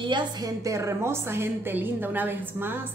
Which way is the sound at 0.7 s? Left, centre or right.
Right.